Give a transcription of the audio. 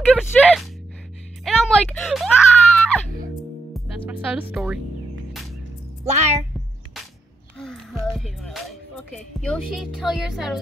Give a shit. And I'm like, ah! That's my side of the story. Liar. I hate my life. Okay, Yoshi, tell your side of